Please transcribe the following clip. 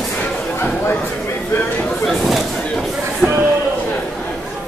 I'd like to be very quick.